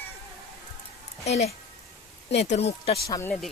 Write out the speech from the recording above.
এনে নে, তোর মুখটার সামনে দিলাম।